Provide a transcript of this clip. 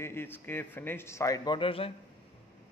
इसके finished side borders हैं।